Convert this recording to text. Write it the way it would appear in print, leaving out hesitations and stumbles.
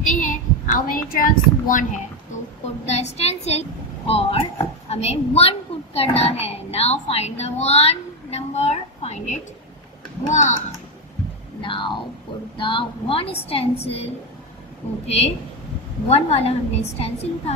हैं how many trucks? 1 है, तो put the stencil और हमें 1 पुट करना है। Now find the 1 number, find it 1। Now put the 1 stencil. Okay, 1 वाला हमने स्टेंसिल उठा।